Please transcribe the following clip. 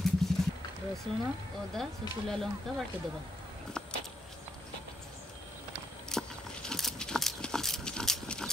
ରସୁଣ, ଅଦା, ଶୁଖିଲା ଲଙ୍କା ବାଟିଦେବା।